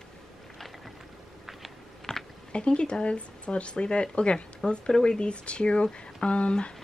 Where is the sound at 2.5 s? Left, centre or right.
Left.